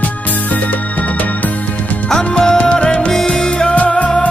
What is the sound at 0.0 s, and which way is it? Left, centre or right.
Music, left.